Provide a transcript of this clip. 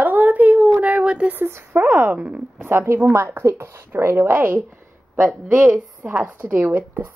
Not a lot of people will know what this is from. Some people might click straight away, but this has to do with the